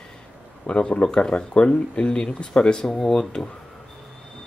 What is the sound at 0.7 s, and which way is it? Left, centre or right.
Speech, left.